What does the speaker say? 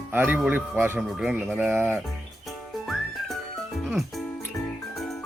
അടിപൊളി passion fruit കണ്ടില്ലേ, നല്ല.